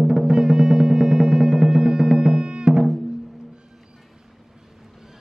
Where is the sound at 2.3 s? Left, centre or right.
Right.